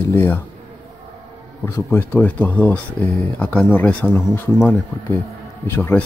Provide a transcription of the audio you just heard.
Lea. Por supuesto, estos dos, acá no rezan los musulmanes porque ellos rezan.